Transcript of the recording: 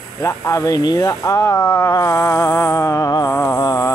La avenida A.